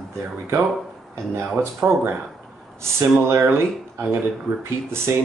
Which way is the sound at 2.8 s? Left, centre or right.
Right.